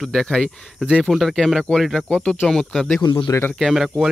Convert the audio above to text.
একটু দেখাই যে এই ফোনটার ক্যামেরা কোয়ালিটিটা কত চমৎকার। দেখুন বন্ধুরা, এটার ক্যামেরা কোয়ালিটি।